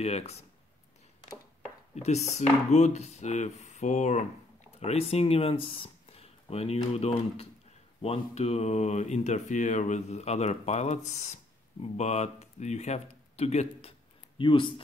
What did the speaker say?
It is good for racing events when you don't want to interfere with other pilots, but you have to get used.